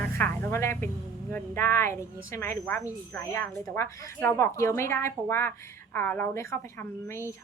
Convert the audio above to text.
ขายแล้วก็แลกเป็นเงินได้อะไรอย่างงี้ใช่ไหมหรือว่ามีอีกหลายอย่างเลยแต่ว่าเราบอกเยอะไม่ได้เพราะว่าเราได้เข้าไปทำไม่